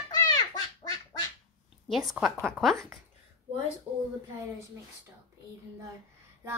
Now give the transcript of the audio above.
Yes, quack, quack, quack. Why is all the Play-Dohs mixed up, even though